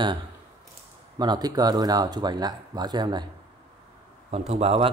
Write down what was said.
Bác nào thích đôi nào chụp ảnh lại báo cho em này. Còn thông báo bác.